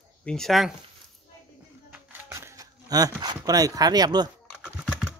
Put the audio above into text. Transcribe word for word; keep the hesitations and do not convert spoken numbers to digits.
Bình xăng. À, con này khá đẹp luôn.